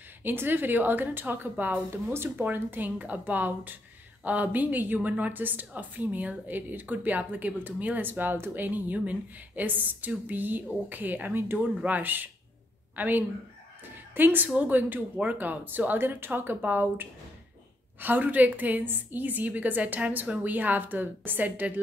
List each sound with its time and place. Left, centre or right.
0.2 s a woman's voice: right